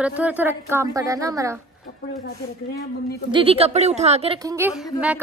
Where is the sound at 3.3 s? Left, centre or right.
Centre.